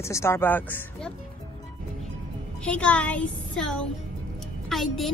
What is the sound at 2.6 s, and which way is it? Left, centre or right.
A woman's voice, centre.